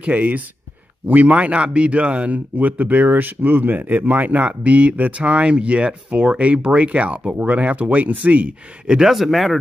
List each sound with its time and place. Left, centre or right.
0.0 s speech: right
2.5 s speech: right
8.8 s speech: centre
9.1 s speech: centre